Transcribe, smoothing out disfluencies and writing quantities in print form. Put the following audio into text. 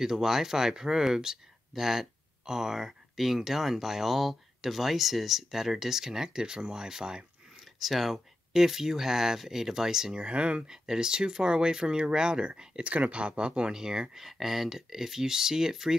To the Wi-Fi probes that are being done by all devices that are disconnected from Wi-Fi. So if you have a device in your home that is too far away from your router, it's going to pop up on here, and if you see it